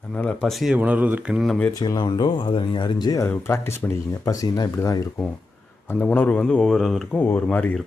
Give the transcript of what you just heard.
அதனால் பசியை உணர்வதற்கு என்னென்ன முயற்சிகள்லாம் உண்டோ அதை நீங்கள் அறிஞ்சு அதை ப்ராக்டிஸ் பண்ணிக்கிங்க. பசின்னா இப்படி தான் இருக்கும். அந்த உணர்வு வந்து ஒவ்வொருவருக்கும் ஒவ்வொரு மாதிரி இருக்கும்.